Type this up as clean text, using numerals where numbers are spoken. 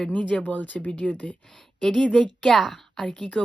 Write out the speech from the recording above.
নিজে বলছে ভিডিওতে। এডি দেখা আর কি।